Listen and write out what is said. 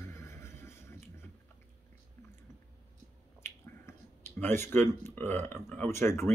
Nice, good, I would say a green.